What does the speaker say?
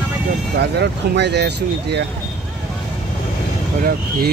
বাজাৰত সোমাই যাই আছোঁ এতিয়া। পুৰা ভিৰ।